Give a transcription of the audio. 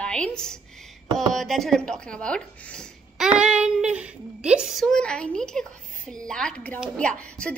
Lines. That's what I'm talking about. And this one, I need like a flat ground. Yeah, so.